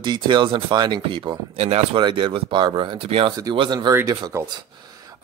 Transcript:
Details and finding people. And that's what I did with Barbara. And to be honest with you, it wasn't very difficult.